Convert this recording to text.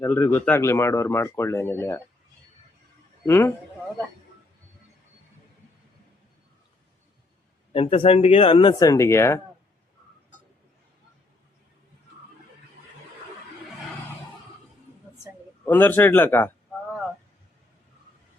ಎಲ್ರಿಗೂ ಗೊತ್ತಾಗ್ಲಿ, ಮಾಡುವವ್ರು ಮಾಡ್ಕೊಳ್ಳಿ ಏನಿಲ್ಲ. ಹ್ಮ್. ಎಂತ ಸಂಡಿಗೆ? ಅನ್ನದ ಸಂಡಿಗೆ. ಒಂದ್ ವರ್ಷ ಇಡ್ಲಕ್ಕ?